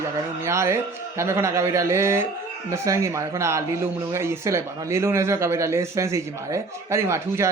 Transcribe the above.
ရာခိုင်နှုန်းများတယ်ဒါပေမဲ့ခုနကာဘရက်တာလဲမစမ်းခင်မှာခုနလေလုံမလုံလဲအရင်စစ်လိုက်ပါနော်။လေလုံလဲဆိုတော့ကာဘရက်တာလဲစမ်းစေချင်ပါတယ်အဲ့ဒီမှာထူးခြား